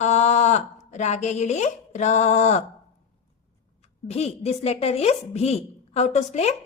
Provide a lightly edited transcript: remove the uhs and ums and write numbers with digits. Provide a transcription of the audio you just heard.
ಆ, ರಾಗೆ ಇಳಿ ರ. Bhi. This letter is Bhi. How to split?